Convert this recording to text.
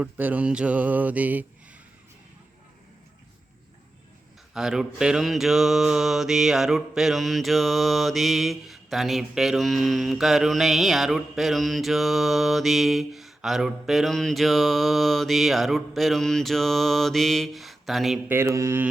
அருட்பெரும் ஜோதி. அருட்பெரும் ஜோதி அருட்பெரும் ஜோதி தனிப்பெரும் கருணை அருட்பெரும் ஜோதி. அருட்பெரும் ஜோதி அருட்பெரும் ஜோதி தனிப்பெரும்.